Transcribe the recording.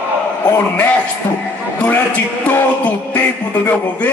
Honesto durante todo o tempo do meu governo.